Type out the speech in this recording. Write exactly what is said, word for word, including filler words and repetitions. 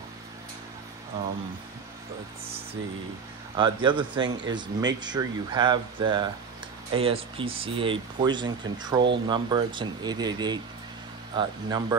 Um, let's see. Uh, the other thing is make sure you have the A S P C A poison control number. It's an eight eight eight uh, number.